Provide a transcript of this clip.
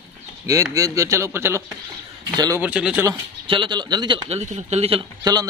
Good good good, चलो ऊपर चलो, चलो ऊपर चलो, चलो चलो चलो, जल्दी चलो, जल्दी चलो, जल्दी चलो, चलो अंदर।